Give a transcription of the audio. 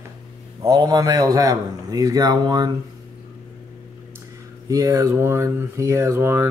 All of my males have them. He's got one. He has one. He has one.